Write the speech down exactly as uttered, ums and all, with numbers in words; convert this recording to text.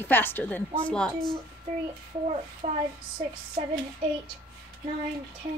Faster than slots. One, two, three, four, five, six, seven, eight, nine, ten.